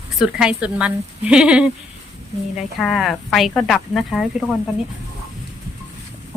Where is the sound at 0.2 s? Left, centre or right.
Centre.